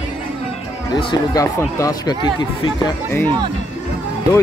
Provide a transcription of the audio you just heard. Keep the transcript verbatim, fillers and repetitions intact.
Desse lugar fantástico aqui que fica em dois.